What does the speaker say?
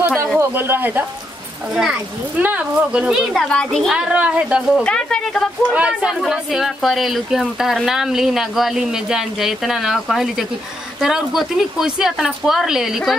हो गेल रहे द। ना जी। ना हो गेल, हो गेल। दी दबा दी। आ रहे द, हो। का करे के बा कुल? ऐसन ना सेवा करेलू कि हम तहर नाम ली ना गली में जान जाए, इतना ना कहली जे कि तोरा और गोतनी कैसे इतना कर लेली।